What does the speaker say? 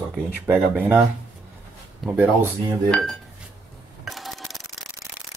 Só que a gente pega bem no beiralzinho dele.